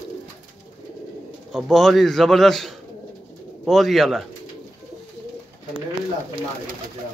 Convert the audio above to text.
और बहुत ही ज़बरदस्त, बहुत ही आला। थल्ले भी लत्त मार के।